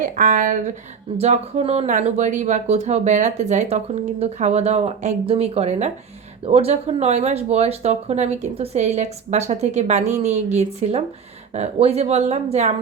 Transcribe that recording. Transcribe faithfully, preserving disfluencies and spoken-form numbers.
আর যখন ও নানু বাড়ি বা কোথাও বেড়াতে যায় তখন কিন্তু খাওয়া দাওয়া একদমই করে না। ওর যখন নয় মাস বয়স তখন আমি কিন্তু সেরেল্যাক বাসা থেকে বানিয়ে নিয়ে গিয়েছিলাম। ওই যে বললাম যে।